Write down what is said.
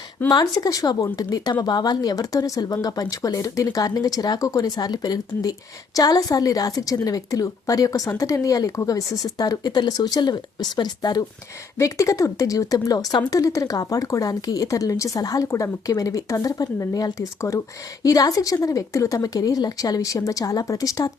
మానసిక క్షోభ ఉంటుంది. తమ భావాలను ఎవరితోనూ సులభంగా పంచుకోలేరు. దీని కారణంగా చిరాకు కొన్నిసార్లు పెరుగుతుంది. చాలాసార్లు ఈ రాశికి చెందిన వ్యక్తులు వారి యొక్క సొంత నిర్ణయాలు ఎక్కువగా విశ్వసిస్తారు. ఇతరుల సూచనలు విస్మరిస్తారు. వ్యక్తిగత వృత్తి జీవితంలో సమతుల్యతను కాపాడుకోవడానికి ఇతరుల నుంచి సలహాలు కూడా ముఖ్యమైనవి. తొందరపడి నిర్ణయాలు తీసుకోరు. ఈ రాశికి చెందిన వ్యక్తులు తమ కెరీర్ లక్ష్యాల విషయంలో చాలా ప్రతిష్టాత్మక.